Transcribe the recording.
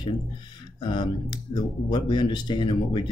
What we understand and what we